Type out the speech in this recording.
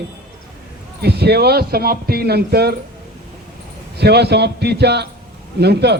की सेवा समाप्तीच्या नंतर.